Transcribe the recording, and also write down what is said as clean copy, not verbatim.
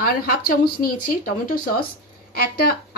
আর half চামচ নিয়েছি tomato sauce, একটা।